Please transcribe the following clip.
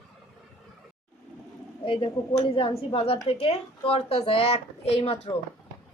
এই দেখো কলিজা আনছি বাজার থেকে, তরতাজা এক এইমাত্র।